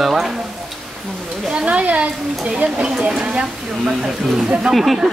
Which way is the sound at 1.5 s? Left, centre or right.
Right.